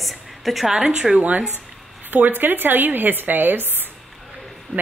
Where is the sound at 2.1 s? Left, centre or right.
Right.